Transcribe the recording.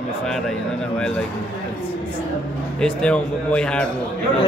My father, you know that way, like it's down with my hard work, you know.